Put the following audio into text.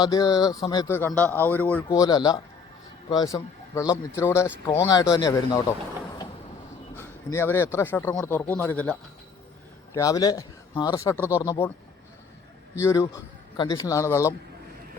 ആദ്യ സമയത്ത് കണ്ട ആ ഒരു ഒഴുക്ക് പോലെ അല്ല, പ്രാവശ്യം വെള്ളം ഇച്ചിരി കൂടെ സ്ട്രോങ് ആയിട്ട് തന്നെയാണ് വരുന്നത് കേട്ടോ. ഇനി അവരെ എത്ര ഷട്ടറും കൂടെ തുറക്കുമെന്ന് അറിയത്തില്ല. രാവിലെ 6 ഷട്ടർ തുറന്നപ്പോൾ ഈ ഒരു കണ്ടീഷനിലാണ് വെള്ളം.